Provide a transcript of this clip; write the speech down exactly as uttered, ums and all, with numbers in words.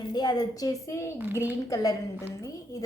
అండి. అది వచ్చేసి గ్రీన్ కలర్ ఉంటుంది. ఇది.